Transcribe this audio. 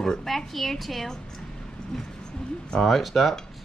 Back here too. All right, stop.